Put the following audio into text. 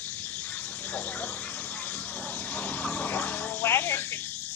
我外头去。